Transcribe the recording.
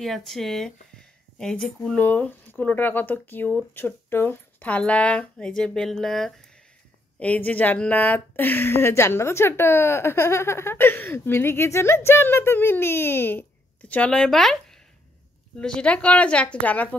আছে এই যে কুলো, কুলোটা কত কিউট, ছোট্ট থালা, এই যে বেলনা, এই যে জান্নাত, জান্নাত ছোট, মিনি কিচেনের জান্নাত মিনি। তো চলো এবার লুচিটা করা যাক। তো জান্নাত।